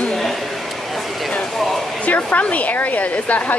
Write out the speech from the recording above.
As you do. So you're from the area. Is that how